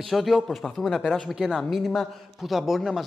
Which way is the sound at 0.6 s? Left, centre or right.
Centre.